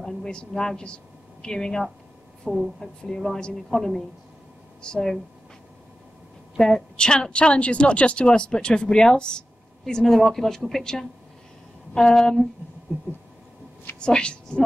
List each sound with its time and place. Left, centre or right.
0.0 s speech: centre
2.4 s a woman's voice: centre
2.8 s a woman's voice: centre
6.6 s a woman's voice: centre
13.9 s a woman's voice: centre